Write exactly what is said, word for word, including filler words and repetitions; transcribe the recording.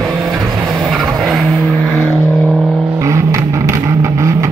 (no speech)